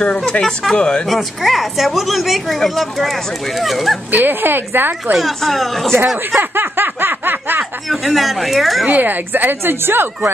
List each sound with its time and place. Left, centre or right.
0.0 s speech: centre
1.0 s a woman's voice: centre
4.1 s a woman's voice: right
5.1 s a woman's voice: centre
6.5 s snicker: right
7.9 s a woman's voice: centre
8.8 s a woman's voice: right